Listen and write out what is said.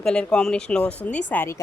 Colour కాంబినేషన్లో వస్తుంది శారీ.